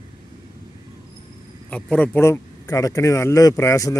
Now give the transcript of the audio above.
അപ്പുറം ഇപ്പുറം കടക്കണി നല്ലൊരു പ്രയാസം.